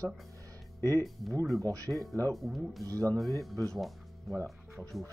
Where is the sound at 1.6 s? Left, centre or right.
Right.